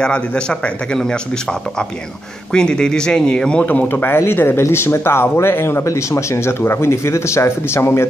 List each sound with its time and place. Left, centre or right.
0.0 s speech: centre
3.6 s speech: left
5.9 s speech: left
6.6 s speech: left